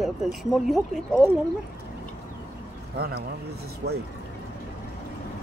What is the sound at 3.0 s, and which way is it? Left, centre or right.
Speech, right.